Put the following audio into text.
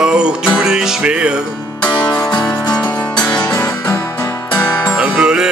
Auch du dich schwer. Würde.